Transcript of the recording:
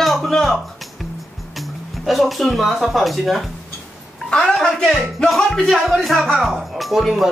শুনক, এই চাওকচোন মা, চাফা হৈছে না? আৰু ভালকে নখত পিঠি ভাল কৰি চাফা কৰ। কৰিম বাৰু।